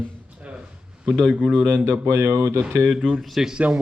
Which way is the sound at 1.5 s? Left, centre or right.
Centre.